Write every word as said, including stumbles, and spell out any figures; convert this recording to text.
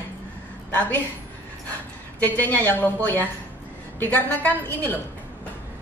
Tapi C C-nya yang lompo ya. Dikarenakan ini loh.